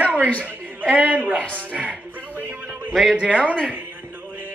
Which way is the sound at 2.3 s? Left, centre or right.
Right.